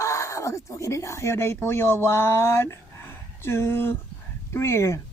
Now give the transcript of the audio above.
Gusto ko na tayo na ito yo. One, two, three.